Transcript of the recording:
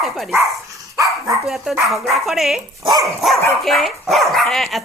পারিস। মুতু এত ঝগড়া করে তোকে, হ্যাঁ।